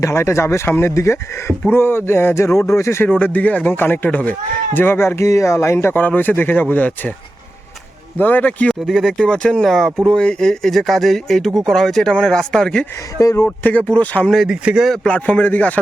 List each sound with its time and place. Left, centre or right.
0.0 s speech: left
2.6 s speech: left
3.0 s a man's voice: left
5.9 s a man's voice: left
8.2 s speech: left
9.0 s speech: centre
10.1 s speech: centre
13.1 s speech: left
13.6 s speech: left
14.4 s speech: centre
15.3 s speech: left